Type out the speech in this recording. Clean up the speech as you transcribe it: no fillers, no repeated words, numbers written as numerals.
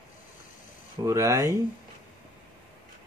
Hurai.